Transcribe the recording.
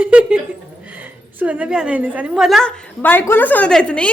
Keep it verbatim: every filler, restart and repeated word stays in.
सोनं बी आणायला आणि मला बायकोला सोनं द्यायचं नाही.